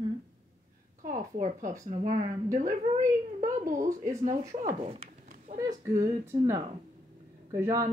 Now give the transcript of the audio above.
Call 4 Pups and a Worm. Delivering bubbles is no trouble. Well, that's good to know. Because y'all